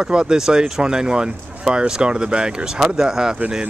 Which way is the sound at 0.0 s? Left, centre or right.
Centre.